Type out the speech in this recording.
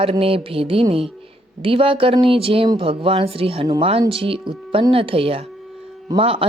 ને ભેદીને દિવાકરની જેમ ભગવાન શ્રી હનુમાનજી ઉત્પન્ન થયા. મા.